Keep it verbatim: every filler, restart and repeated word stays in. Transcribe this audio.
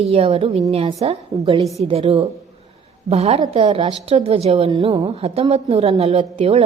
ಅವರು ವಿನ್ಯಾಸಗೊಳಿಸಿದರು. ಭಾರತ ರಾಷ್ಟ್ರಧ್ವಜವನ್ನು ಹತ್ತೊಂಬತ್ತು ನೂರ ನಲವತ್ತೇಳರ.